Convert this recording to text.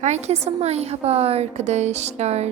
Herkese merhaba arkadaşlar.